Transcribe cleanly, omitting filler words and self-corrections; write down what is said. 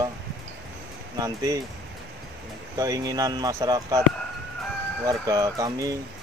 Nanti keinginan masyarakat warga kami.